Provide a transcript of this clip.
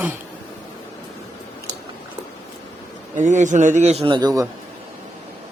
এদিকে এসো না, এদিকে এসো না, যোগা।